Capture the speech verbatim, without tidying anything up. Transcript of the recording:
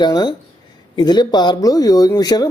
ആണ്. ഇതിൽ പാർബ്ലൂ, യൂയിങ് ഫിഷർ.